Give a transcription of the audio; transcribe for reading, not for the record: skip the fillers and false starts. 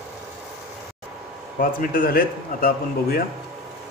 5 मिनिटं झालेत, आता आपण बघूया.